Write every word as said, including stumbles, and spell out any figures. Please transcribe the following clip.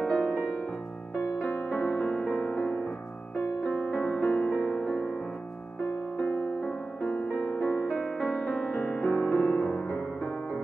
(no speech)